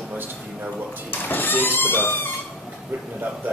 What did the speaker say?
Most of you know what TTTech is, but I've written it up there.